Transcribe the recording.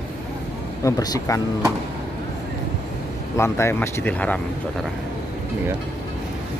Membersihkan lantai Masjidil Haram, saudara. Ini ya.